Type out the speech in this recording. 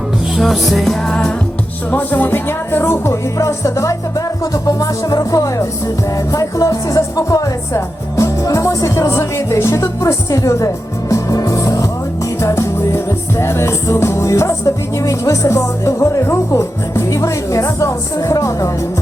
Що це я? Можемо підняти руку і просто давайте Беркуту помашемо рукою. Хай хлопці заспокояться. Вони мусять розуміти, що тут прості люди. Сьогодні татує без тебе сумую. Просто підніміть високо догори руку і в ритмі разом синхронно.